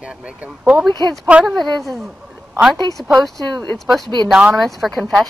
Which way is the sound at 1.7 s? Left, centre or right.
Centre.